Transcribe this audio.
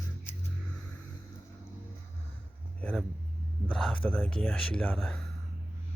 Yana bir haftadan keyin yashiklari.